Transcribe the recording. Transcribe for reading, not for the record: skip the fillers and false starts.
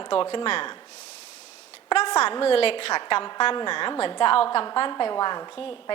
ตัวขึ้นมา ประสานมือเลยค่ะกำปั้นนะเหมือนจะเอากำปั้นไปวางที่ไป